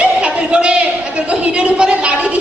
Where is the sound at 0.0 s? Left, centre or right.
Centre.